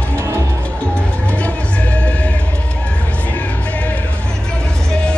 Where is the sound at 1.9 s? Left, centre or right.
Centre.